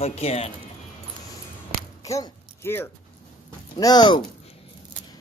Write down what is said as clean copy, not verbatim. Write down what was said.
Again. Come here. No.